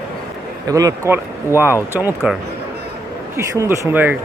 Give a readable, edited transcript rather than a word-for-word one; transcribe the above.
এগুলোর ওয়াও, চমৎকার, কি সুন্দর সুন্দর।